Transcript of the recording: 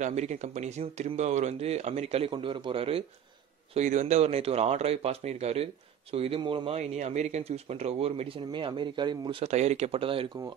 American கம்பெனிஸையும் திரும்ப அவர் வந்து அமெரிக்காலே கொண்டு வர போகிறாரு. ஸோ இது வந்து அவர் நேற்று ஒரு ஆர்டராகவே பாஸ் பண்ணியிருக்காரு. ஸோ இது மூலமாக இனி அமெரிக்கன்ஸ் யூஸ் பண்ணுற ஒவ்வொரு மெடிசனுமே அமெரிக்காலே முழுசாக தயாரிக்கப்பட்டதாக இருக்கும்.